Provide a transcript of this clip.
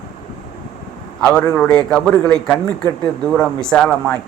அவர்களுடைய கபறுகளை கண்ணுக்கெட்டு தூரம் விசாலமாக்கி.